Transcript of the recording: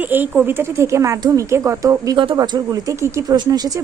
এই কবিতাটি থেকে মাধ্যমিকে বিগত বছরগুলিতে কি কি প্রশ্ন এসেছে।